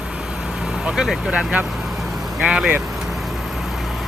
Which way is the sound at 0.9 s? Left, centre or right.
Centre.